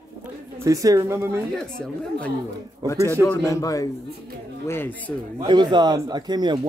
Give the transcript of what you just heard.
So you say you remember me? Yes, I remember you. But I don't remember where I saw you. It was, I came here.